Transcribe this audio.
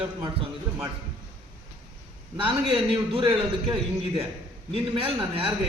ಮಾಡಿಸೋಂಗಿದ್ರೆ ಮಾಡಿಸ್ಬಿಡಿ. ನನಗೆ ನೀವು ದೂರ ಹೇಳೋದಕ್ಕೆ ಹಿಂಗಿದೆ, ನಿನ್ನ ಮೇಲೆ ನಾನು ಯಾರಿಗೆ.